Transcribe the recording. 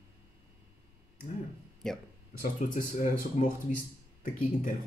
Ja. Ja. Das heißt, du hast das so gemacht, wie es der Gegenteil.